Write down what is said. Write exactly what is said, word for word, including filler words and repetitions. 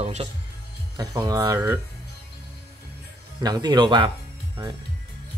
Công suất. Đây, phần uh, nhận tín hiệu đầu vào. Đấy.